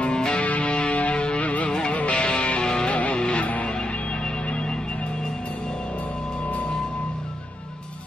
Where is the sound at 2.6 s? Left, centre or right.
Left.